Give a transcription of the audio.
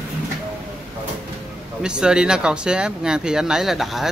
Mixer Dynacord CF 1000 thì anh ấy là đã.